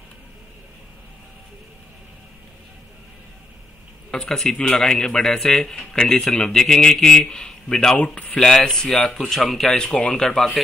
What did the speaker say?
उसका CPU लगाएंगे, but ऐसे कंडीशन में अब देखेंगे कि विदाउट फ्लैश या कुछ हम क्या इसको ऑन कर पाते।